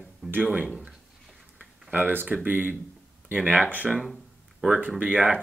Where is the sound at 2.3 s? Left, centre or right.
Right.